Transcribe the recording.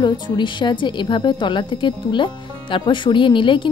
ছুরির সাহায্যে এভাবে তলা থেকে তুলে তারপর সরিয়ে নিলেই কিন্তু।